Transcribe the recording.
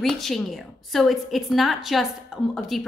Reaching you. So it's not just a deeper